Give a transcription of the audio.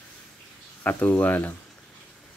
Katuwa lang.